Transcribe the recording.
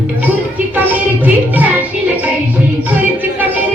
खुर्ची का मिरची जाशील कैशी, खुर्ची का.